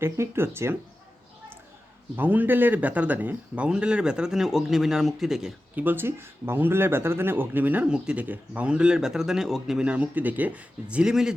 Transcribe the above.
টেকনিকটি হচ্ছে বায়ুমণ্ডলের বেতারদানে অগ্নিবীণার মুক্তি দেখে, কি বলছি? বায়ুমণ্ডলের বেতারদানে অগ্নিবীণার মুক্তি দেখে, বায়ুমণ্ডলের বেতারদানে অগ্নিবীণার মুক্তি দেখে ঝিলিমিলি।